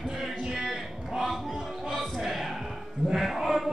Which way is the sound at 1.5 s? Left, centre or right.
Centre.